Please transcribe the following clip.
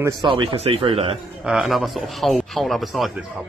On this side we can see through there, another sort of whole other side to this pub.